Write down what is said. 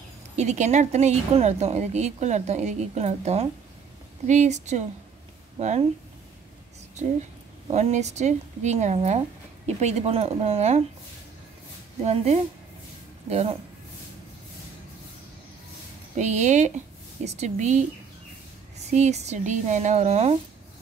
இதுக்கு என்ன அர்த்தம்னா ஈக்குவல் அர்த்தம். இதுக்கு ஈக்குவல் அர்த்தம், இதுக்கு ஈக்குவல் அர்த்தம். 3:1:1:3ங்கிறாங்க. இப்போ இது பண்ணுவாங்க. இது வந்து இது வரும். இப்போ A is to B C is to Tina என்ன வரும்?